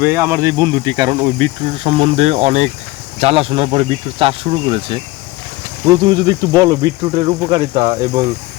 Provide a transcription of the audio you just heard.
আমার যে বন্ধুটি, কারণ ওই বিটরুট সম্বন্ধে অনেক জানাশোনার পরে বিটরুট চাষ শুরু করেছে। তো তুমি যদি একটু বলো বিটরুটের উপকারিতা এবং